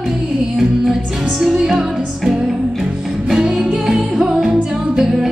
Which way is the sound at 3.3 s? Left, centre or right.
Centre.